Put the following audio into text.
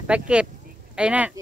ไปเก็บไอ้นั่น